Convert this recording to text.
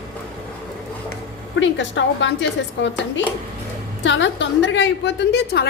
ఇప్పుడు ఇంకా స్టవ్ బంద్ చేసేసుకోవచ్చండి. చాలా తొందరగా అయిపోతుంది, చాలా.